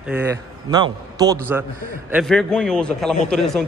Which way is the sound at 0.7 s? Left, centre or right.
Centre.